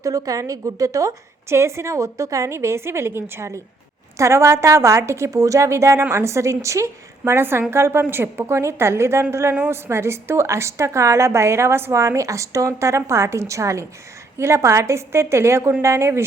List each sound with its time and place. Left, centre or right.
0.0 s a woman's voice: right